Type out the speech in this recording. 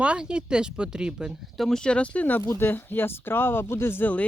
Магній теж потрібен, тому що рослина буде яскрава, буде зелена.